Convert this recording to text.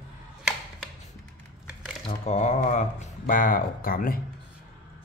Nó có 3 ổ cắm này.